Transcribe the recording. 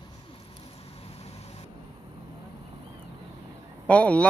Olá.